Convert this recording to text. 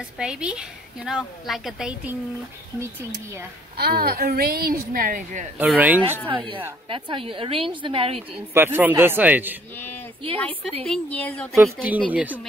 Baby, you know, like a dating meeting here. Ah, arranged marriages. Arranged. That's how you arrange the marriage in But from this age? Yes. Yes, like 15 years old, they need 15 years. to.